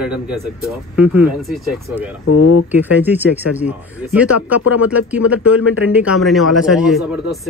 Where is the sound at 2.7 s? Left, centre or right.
Centre.